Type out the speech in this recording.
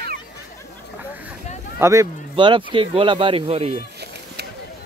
अभी बर्फ की गोलाबारी हो रही है।